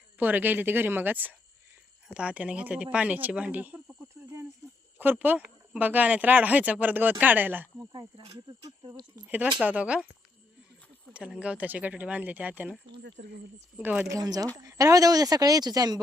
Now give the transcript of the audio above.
पोरं गेले ते घरी मगच. आता आत्याने घेतले ते पाण्याची भांडी. खुरप बघा, नाही तर राडा व्हायचा परत गवत काढायला. मग काय तर इथंच कुठं बसली. हे बसला होता का? चला, गवताचे गटोडे बांधले ते आत्यानं. उद्या तर गवतच. गवत घेऊन जाऊ. राहू द्या, उद्या सकाळी यायचोच आम्ही.